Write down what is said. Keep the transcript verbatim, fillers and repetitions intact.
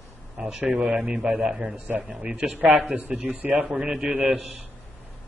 I'll show you what I mean by that here in a second. We've just practiced the G C F. We're gonna do this.